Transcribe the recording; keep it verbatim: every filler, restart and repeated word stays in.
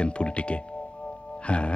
ফুলটিকে। হ্যাঁ।